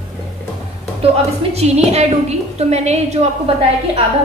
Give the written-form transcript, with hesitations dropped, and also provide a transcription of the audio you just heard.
तो अब इसमें चीनी ऐड होगी। तो मैंने जो आपको बताया कि आधा